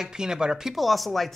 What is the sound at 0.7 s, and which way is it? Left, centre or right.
Speech, centre.